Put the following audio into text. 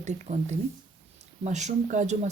ಎತ್ತಿಟ್ಕೊತೀನಿ. Mushroom ಕಾಜು.